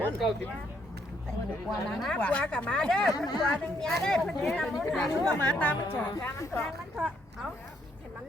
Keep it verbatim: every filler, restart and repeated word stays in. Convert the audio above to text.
มาผัวกับมาเด้อผัวทั้งเมียเด้อเพิ่นแนะนำมัน มาตามมัน มันเถอะมันเถอะเอาให้มัน